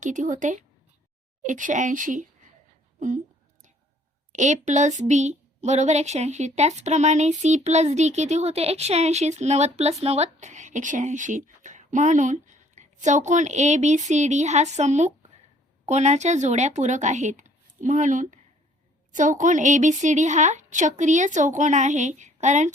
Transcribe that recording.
किती होते? 180. ए प्लस बी बरोबर 180. त्याचप्रमाणे C plus D किती होते? 180. 90 प्लस 90 180. म्हणून चौकोन ABCD हा सम्मुख कोणाच्या जोड्या पूरक आहेत. म्हणून चौकोन ABCD हा चक्रीय चौकोन आहे, कारण.